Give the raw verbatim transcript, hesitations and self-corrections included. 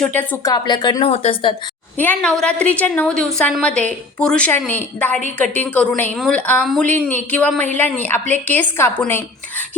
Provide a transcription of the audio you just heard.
छोट्या चुका आपल्याकडनं होत असतात. या नवरात्रीच्या नऊ दिवसांमध्ये पुरुषांनी दाढी कटिंग करू नये, मुल मुलींनी किंवा महिलांनी आपले केस कापू नये.